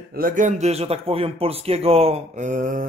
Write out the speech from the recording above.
Legendy, że tak powiem, polskiego.